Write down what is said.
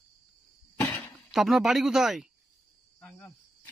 তো আপনার বাড়ি কোথায়?